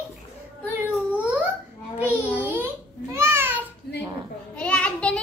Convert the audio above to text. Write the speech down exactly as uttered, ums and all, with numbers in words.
Blue, pink, red. Red.